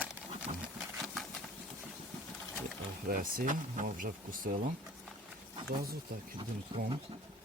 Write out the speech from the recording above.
Агресія, о, вже вкусила. Зразу так, димком.